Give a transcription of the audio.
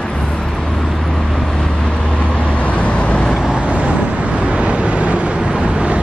(no speech)